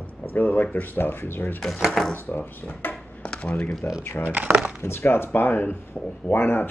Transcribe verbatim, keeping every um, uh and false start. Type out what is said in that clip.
I really like their stuff. He's always got some cool stuff, so I wanted to give that a try. And Scott's buying. Why not?